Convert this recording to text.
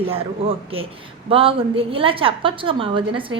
Okay, బాగుంది. ఇలా చెప్పొచ్చుగా మా వదిన శ్రీ.